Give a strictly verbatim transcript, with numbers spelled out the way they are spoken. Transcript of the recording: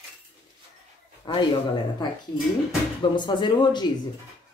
Aí, ó, galera, tá aqui. Vamos fazer o rodízio.